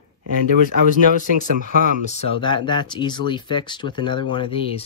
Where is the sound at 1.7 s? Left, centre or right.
Right.